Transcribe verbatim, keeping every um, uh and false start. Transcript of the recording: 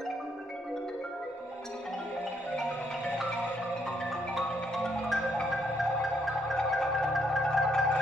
(no speech)